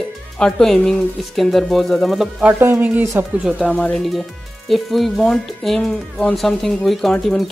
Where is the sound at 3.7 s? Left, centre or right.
Centre.